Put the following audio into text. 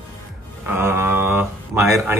माहेर आणि.